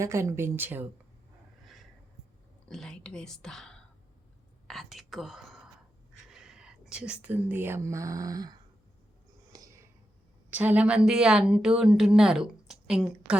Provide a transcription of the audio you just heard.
కనిపించవు. లైట్ వేస్తా. అదిగో చూస్తుంది అమ్మా. చాలామంది అంటూ ఉంటున్నారు ఇంకా.